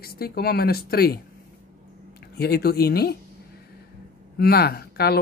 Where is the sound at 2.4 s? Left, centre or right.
Left.